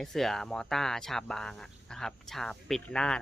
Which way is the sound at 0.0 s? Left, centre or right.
Centre.